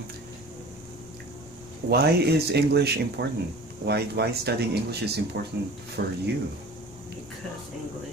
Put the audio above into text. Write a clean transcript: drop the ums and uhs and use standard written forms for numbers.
Why is English important? Why studying English is important for you? Because English.